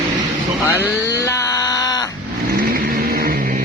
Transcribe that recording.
Allah!